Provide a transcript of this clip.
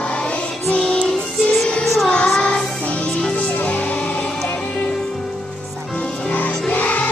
It means to us each day.